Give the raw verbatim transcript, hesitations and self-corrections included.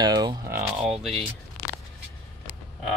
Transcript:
Uh, all the